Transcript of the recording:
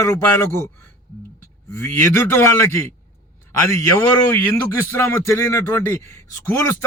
రూపాయలకు ఎదుటి వాళ్ళకి, అది ఎవరు ఎందుకు ఇస్తున్నామో తెలియనటువంటి స్కూలు.